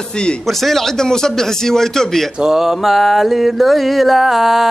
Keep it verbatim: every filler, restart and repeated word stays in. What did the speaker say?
Siiyey. War Saylac cidda Muuse bixisii waa Itoobiya. Soomaali dhoyla.